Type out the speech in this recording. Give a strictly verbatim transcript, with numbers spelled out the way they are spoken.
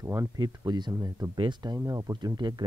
One fifth position में है। तो बेस्ट टाइम है, अपॉर्चुनिटी है।